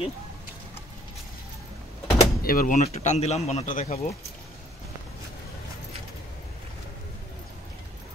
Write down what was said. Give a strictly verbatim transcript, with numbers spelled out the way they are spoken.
এবার বনেটটা টান দিলাম, বনেটটা দেখাবো।